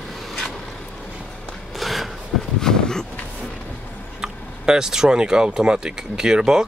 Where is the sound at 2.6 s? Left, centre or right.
Centre.